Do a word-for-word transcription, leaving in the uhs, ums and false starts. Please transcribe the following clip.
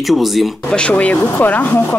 Cy'ubuzima. Bashoboye gukora nk'uko.